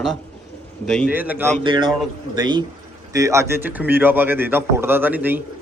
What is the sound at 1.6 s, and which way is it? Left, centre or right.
A man's voice, centre.